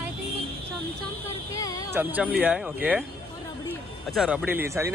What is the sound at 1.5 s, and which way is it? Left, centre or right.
Speech, centre.